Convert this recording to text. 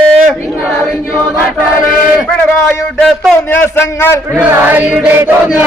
നിങ്ങളറിഞ്ഞോ നാട്ടാരെ? പിണറായിയുടെ തോന്നിയാസങ്ങൾ. പിണറായിയുടെ തോന്നിയ.